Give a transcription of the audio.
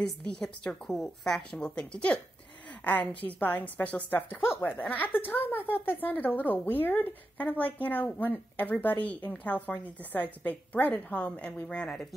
Is the hipster, cool, fashionable thing to do. And she's buying special stuff to quilt with. And at the time, I thought that sounded a little weird. Kind of like, you know, when everybody in California decided to bake bread at home and we ran out of